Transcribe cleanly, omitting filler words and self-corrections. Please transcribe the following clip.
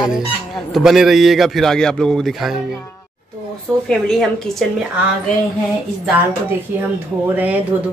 तो बने रहिएगा, फिर आगे आप लोगों को दिखाएंगे। तो सो फैमिली हम किचन में आ गए हैं। इस दाल को देखिए हम धो रहे हैं, धो धो।